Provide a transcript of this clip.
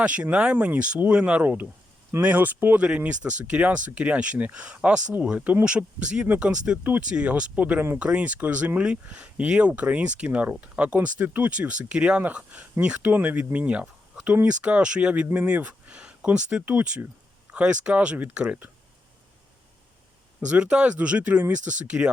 Наші наймані слуги народу, не господарі міста Сокирян, Сокирянщини, а слуги. Тому що згідно Конституції господарем української землі є український народ. А Конституцію в Сокирянах ніхто не відміняв. Хто мені скаже, що я відмінив Конституцію, хай скаже відкрито. Звертаюсь до жителів міста Сокирян.